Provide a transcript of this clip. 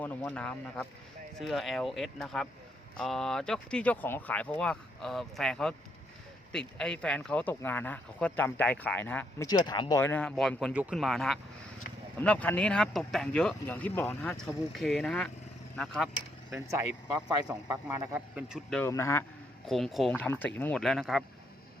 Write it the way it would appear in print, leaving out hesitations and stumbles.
นมหม้อน้ำนะครับ เสื้อ LS นะครับ เจ้าของเขาขายเพราะว่า แฟนเขา ติดไอ้แฟนเขาตกงานนะเขาก็จำใจขายนะฮะไม่เชื่อถามบอยนะฮะบอยเป็นคนยกขึ้นมานะฮะ สำหรับคันนี้นะครับตกแต่งเยอะอย่างที่บอกนะฮะชาบูเคนะฮะนะครับ เป็นใส่ปลั๊กไฟ2ปลั๊กมานะครับ เป็นชุดเดิมนะฮะโครงทำสีมาหมดแล้วนะครับ